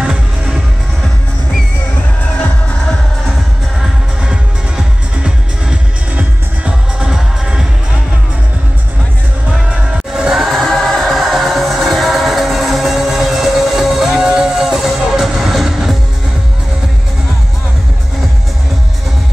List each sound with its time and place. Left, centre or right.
0.0 s music: centre
4.2 s music: centre
7.0 s music: centre
10.1 s music: centre
10.4 s music: centre